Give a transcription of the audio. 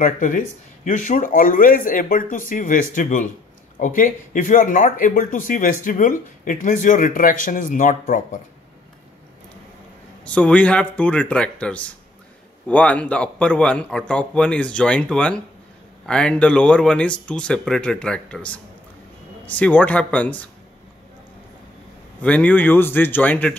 Retractor is you should always able to see vestibule. Okay, if you are not able to see vestibule, it means your retraction is not proper. So we have two retractors. One, the upper one or top one is joint one, and the lower one is two separate retractors. See what happens when you use this joint